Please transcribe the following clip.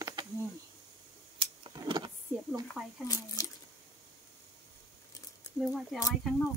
นี่ เสียบลงไปข้างในเนี่ย หรือว่าจะไว้ข้างนอก